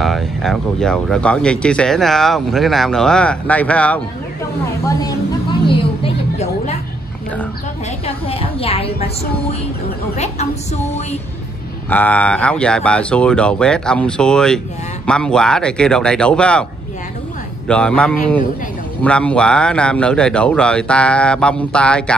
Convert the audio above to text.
Rồi áo cô dâu rồi còn gì chia sẻ nữa không? Thế nào nữa đây phải không? Nói chung là bên em nó có nhiều cái dịch vụ lắm. Mình có thể cho thuê áo dài bà xui, rồi đồ vest ông xui. À, áo dài bà xui, đồ vest ông xui. Dạ. Mâm quả này kia đồ đầy đủ phải không? Dạ đúng rồi. Rồi mâm quả nam nữ đầy đủ rồi, ta bông tai.